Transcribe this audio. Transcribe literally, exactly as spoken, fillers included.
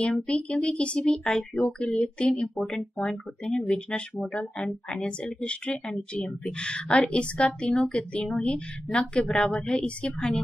G M P, क्योंकि किसी भी I P O के लिए तीन इंपॉर्टेंट पॉइंट होते हैं, business model and financial history and G M P, और इसका तीनों के तीनों ही न के बराबर है। इसकी फाइनेंशियल।